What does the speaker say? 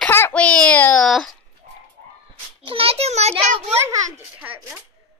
Cartwheel. Can I do my Now cartwheel? One-handed cartwheel.